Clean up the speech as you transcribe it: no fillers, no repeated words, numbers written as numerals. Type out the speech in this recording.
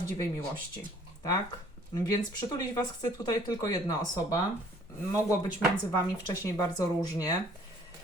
Prawdziwej miłości, tak? Więc przytulić Was chce tutaj tylko jedna osoba. Mogło być między Wami wcześniej bardzo różnie.